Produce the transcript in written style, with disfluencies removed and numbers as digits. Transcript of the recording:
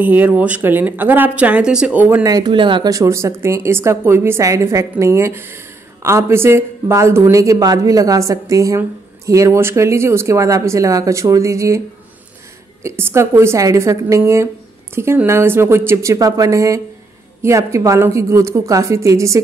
Hair wash कर लेना। अगर आप चाहें तो इसे ओवरनाइट भी लगाकर छोड़ सकते हैं, इसका कोई भी साइड इफेक्ट नहीं है। आप इसे बाल धोने के बाद भी लगा सकते हैं। हेयर वॉश कर लीजिए, उसके बाद आप इसे लगाकर छोड़ दीजिए, इसका कोई साइड इफेक्ट नहीं है, ठीक है ना। इसमें कोई चिपचिपापन है। ये आपके बालों की ग्रोथ को काफ़ी तेज़ी से